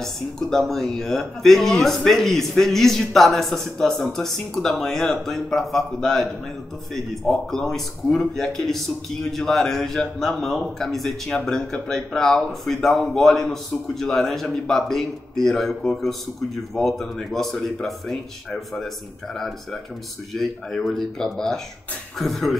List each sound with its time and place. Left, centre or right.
0.0 s a man's voice: centre
16.7 s a man's voice: centre
19.3 s a man's voice: centre